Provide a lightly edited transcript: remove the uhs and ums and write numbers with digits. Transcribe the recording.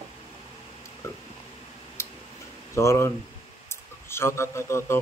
So karon, shout out na to.